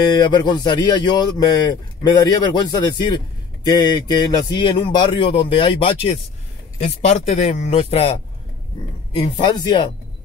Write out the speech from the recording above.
Avergonzaría yo, me daría vergüenza decir que nací en un barrio donde hay baches. Es parte de nuestra infancia.